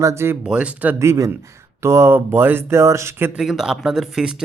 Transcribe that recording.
যে ভয়েসটা দিবেন, তো ভয়েস দেওয়ার ক্ষেত্রে কিন্তু আপনাদের ফেসটা।